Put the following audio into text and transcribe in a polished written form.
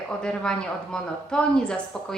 Oderwanie od monotonii, zaspokojenie.